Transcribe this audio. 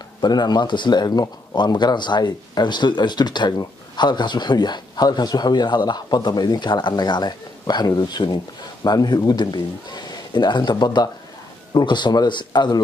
Bal inaan maanta isla eegno oo aan magaransahay aan isdul taagno. Hadalkaas wuxuu yahay, hadalkaas waxa weeyaan hadal ah badda ma idinkaale annagaa leh. Waxaan wada ogsoonin maalmihii ugu dambeeyey in arrinta badda dhulka Soomaalida aada.